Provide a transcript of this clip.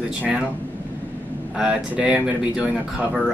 The channel. Today I'm going to be doing a cover